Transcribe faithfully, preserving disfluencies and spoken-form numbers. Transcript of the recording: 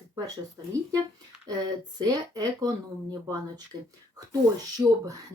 перше століття. Е, Це економні баночки. Хто щоб